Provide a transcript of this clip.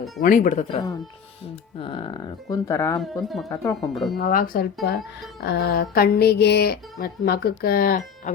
ಒಣಗಿ ಬಿಡ್ತೈತ್ರಿ ಅದು. ಕುಂತು ಆರಾಮ್ ಕುಂತು ಮುಖ ತೊಳ್ಕೊಂಬಿಡೋದು. ಅವಾಗ ಸ್ವಲ್ಪ ಕಣ್ಣಿಗೆ ಮತ್ತು ಮಖಕ್ಕೆ.